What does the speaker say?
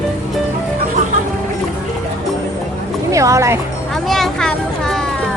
พี่เหมียวเอาอะไร เอาเมี่ยงคำค่ะ